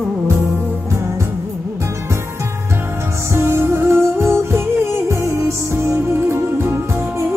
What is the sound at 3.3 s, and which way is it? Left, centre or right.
Music, right.